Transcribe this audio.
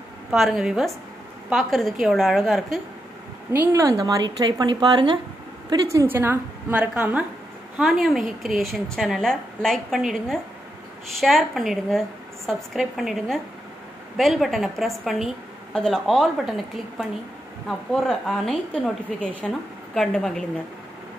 பாருங்கள் வியூவர்ஸ், பார்க்குறதுக்கு எவ்வளோ அழகாக இருக்குது. நீங்களும் இந்த மாதிரி ட்ரை பண்ணி பாருங்கள். பிடிச்சிருந்துச்சுன்னா மறக்காமல் ஹானியா மெஹக் கிரியேஷன் சேனலை லைக் பண்ணிவிடுங்க, ஷேர் பண்ணிவிடுங்க, சப்ஸ்கிரைப் பண்ணிவிடுங்க. பெல் பட்டனை ப்ரெஸ் பண்ணி அதில் ஆல் பட்டனை கிளிக் பண்ணி நான் போடுற அனைத்து நோட்டிஃபிகேஷனும் கண்டு மகிழுங்க.